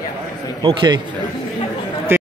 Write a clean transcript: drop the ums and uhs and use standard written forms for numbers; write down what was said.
Okay.